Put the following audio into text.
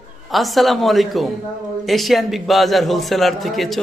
আসসালামু আলাইকুম, Asian big বাজার হোলসেলার থেকে।